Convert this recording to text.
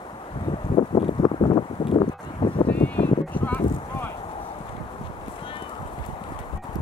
Track right.